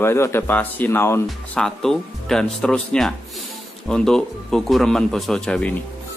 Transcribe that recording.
Itu ada Pasinaon 1 dan seterusnya untuk buku Remen Boso Jawi ini.